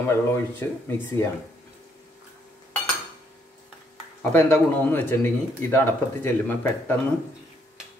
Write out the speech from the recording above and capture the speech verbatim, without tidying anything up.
വെള്ളമൊഴിച്ച് മിക്സ് ചെയ്യാണ്. അപ്പോൾ എന്താ ഗുണമെന്ന് വെച്ചിട്ടുണ്ടെങ്കിൽ ഇത് അടപ്പത്ത് ചെല്ലുമ്പോൾ പെട്ടെന്ന്